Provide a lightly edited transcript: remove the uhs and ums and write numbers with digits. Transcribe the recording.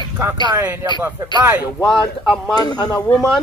Cocaine you go fi buy. You want a man and a woman?